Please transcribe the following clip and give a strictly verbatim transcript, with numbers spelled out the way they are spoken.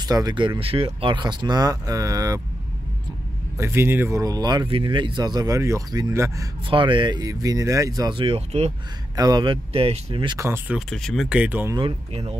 Görmüşük, arxasına e, vinil vururlar. Vinilə icazə var, yox, vinilə, faraya vinilə icazə yoxdur. Əlavə dəyişdirilmiş konstruktor kimi qeyd olunur. Yəni.